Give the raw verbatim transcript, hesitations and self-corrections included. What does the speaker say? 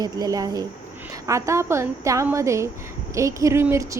घेतलेले आहे. आता आपण त्यामध्ये एक हिरवी मिरची.